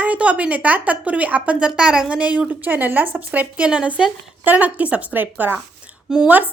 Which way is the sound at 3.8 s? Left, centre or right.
Centre.